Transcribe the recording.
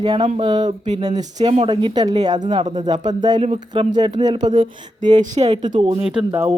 കല്യാണം പിന്നെ നിശ്ചയം മുടങ്ങിയിട്ടല്ലേ അത് നടന്നത്. അപ്പോൾ എന്തായാലും വിക്രം ചേട്ടന് ചിലപ്പോൾ അത് ദേഷ്യമായിട്ട് തോന്നിയിട്ടുണ്ടാവും.